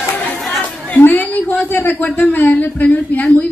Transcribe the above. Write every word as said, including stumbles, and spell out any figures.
Meli, José, recuérdenme darle el premio al final. Muy